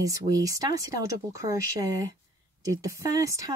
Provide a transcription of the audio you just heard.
Is we started our double crochet, did the first